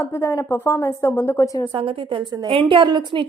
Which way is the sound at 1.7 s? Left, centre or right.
Right.